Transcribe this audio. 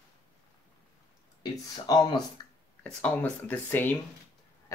It's almost the same.